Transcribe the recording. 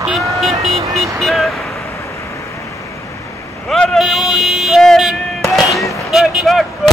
Varajuće i ne misle tako.